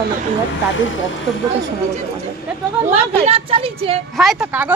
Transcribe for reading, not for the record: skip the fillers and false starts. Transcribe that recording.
এবার তাদের বক্তব্যটা শোনাবো তোমাদের। ভাই তো কাগজ।